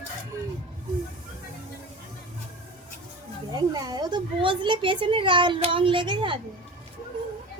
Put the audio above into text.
দেখ না, ও তো বসলে পেছনে রং লেগে যাবে।